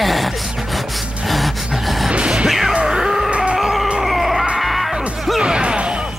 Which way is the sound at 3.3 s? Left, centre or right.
Right.